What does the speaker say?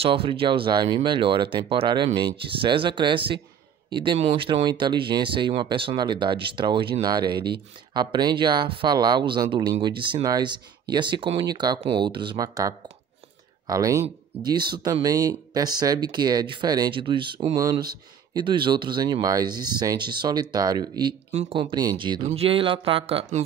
Sofre de Alzheimer e melhora temporariamente. César cresce e demonstra uma inteligência e uma personalidade extraordinária. Ele aprende a falar usando língua de sinais e a se comunicar com outros macacos. Além disso, também percebe que é diferente dos humanos e dos outros animais e sente solitário e incompreendido. Um dia ele ataca um